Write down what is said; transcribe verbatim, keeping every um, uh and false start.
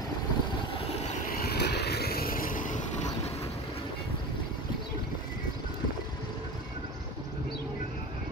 (no speech)